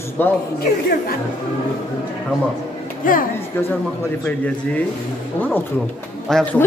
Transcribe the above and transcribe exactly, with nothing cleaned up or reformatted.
Bax, tamam. Biz gözəl mahnılar ifa eləyəcəyik. Onlar oturun. Ayaq çox.